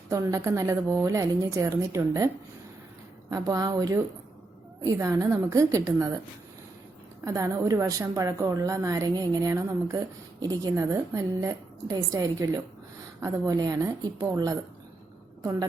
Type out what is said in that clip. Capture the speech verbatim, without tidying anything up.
തൊണ്ടൊക്കെ നല്ലതുപോലെ അലിഞ്ഞ് ചേർന്നിട്ടുണ്ട്. അപ്പോൾ ആ ഒരു ഇതാണ് നമുക്ക് കിട്ടുന്നത്. അതാണ് ഒരു വർഷം പഴക്കമുള്ള നാരങ്ങ എങ്ങനെയാണോ നമുക്ക് ഇരിക്കുന്നത്, നല്ല ടേസ്റ്റ് ആയിരിക്കുമല്ലോ, അതുപോലെയാണ് ഇപ്പോൾ ഉള്ളത്. തൊണ്ട.